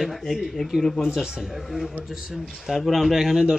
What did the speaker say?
1 euro 50 Saint. 1 euro 50 Saint. তারপর আমরা এখানে।